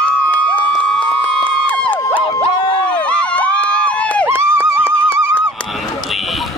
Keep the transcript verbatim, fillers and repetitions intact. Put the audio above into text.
Lee.